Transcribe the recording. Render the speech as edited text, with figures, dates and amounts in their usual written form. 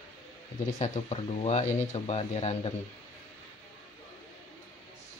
Jadi 1/2 ini coba di random.